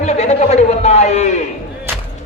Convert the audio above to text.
వెనుకబడి ఉన్నాయి.